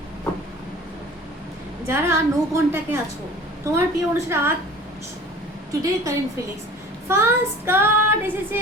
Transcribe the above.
যারা নো কন্ট্যাক্টে আছো, তোমার প্রিয় মানুষের আজ today current feelings. First card এসেছে।